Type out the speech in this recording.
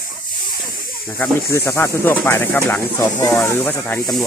นะครับนี่คือสภาพทั่วๆไปนะครับ หลังสภหรือว่าสถานีตำรวจ